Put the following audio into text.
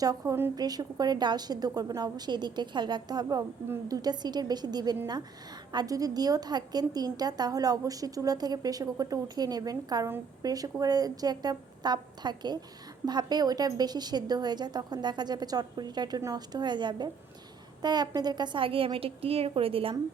যখন প্রেশার কুকারে ডাল সেদ্ধ করবেন অবশ্যই এদিকটা খেয়াল রাখতে হবে, দুইটা সিটের বেশি দিবেন না। আর যদি দিয়েও থাকেন তিনটা, তাহলে অবশ্যই চুলা থেকে প্রেশার কুকারটা উঠিয়ে নেবেন, কারণ প্রেশার কুকারের যে একটা তাপ থাকে ভাপে ওইটা বেশি সেদ্ধ হয়ে যায়, তখন দেখা যাবে চটপটিটা একটু নষ্ট হয়ে যাবে। তাই আপনাদের কাছে আগেই আমি এটা ক্লিয়ার করে দিলাম।